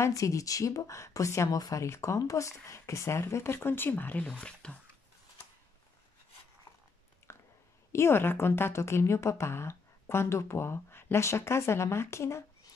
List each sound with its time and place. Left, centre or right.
0.0 s speech: left; by 4.7 s centre
7.3 s a sound: left
7.9 s speech: left